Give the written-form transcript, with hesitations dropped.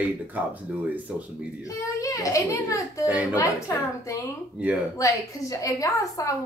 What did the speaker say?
The cops do is social media. Hell yeah. And then the Lifetime thing. Yeah. Like, cause if y'all saw